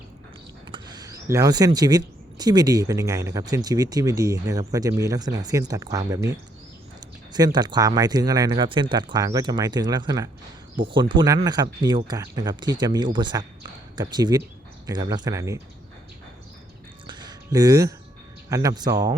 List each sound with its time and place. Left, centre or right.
0.7 s speech: centre
17.1 s a sound: centre
18.4 s speech: centre